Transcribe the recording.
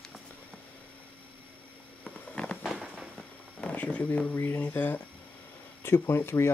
Not sure if you'll be able to read any of that. 2.3